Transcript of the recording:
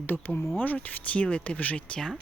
Допоможуть втілити в життя.